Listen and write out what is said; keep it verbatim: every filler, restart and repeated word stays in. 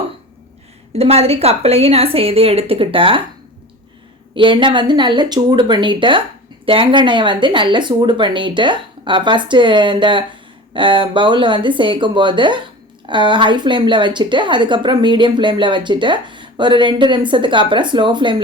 இது மாதிரி கப்பிலையும் நான் செய்து எடுத்துக்கிட்டேன். எண்ணெய் வந்து நல்லா சூடு பண்ணிவிட்டு, தேங்காய் எண்ணெயை வந்து நல்லா சூடு பண்ணிவிட்டு, ஃபஸ்ட்டு இந்த பவுலில் வந்து சேர்க்கும்போது ஹை ஃப்ளேமில் வச்சுட்டு, அதுக்கப்புறம் மீடியம் ஃப்ளேமில் வச்சுட்டு, ஒரு ரெண்டு நிமிஷத்துக்கு அப்புறம் ஸ்லோ ஃப்ளேமில்.